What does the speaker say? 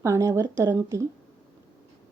पाण्यावर तरंगती.